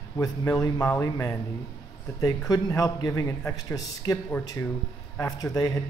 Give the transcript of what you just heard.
with Milly Molly Mandy that they couldn't help giving an extra skip or two after they had